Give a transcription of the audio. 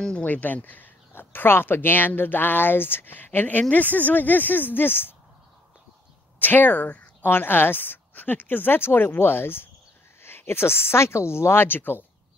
We've been propagandized. And this is this terror on us, because that's what it was. It's a psychological.